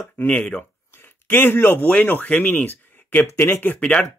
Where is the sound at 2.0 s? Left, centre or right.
Left.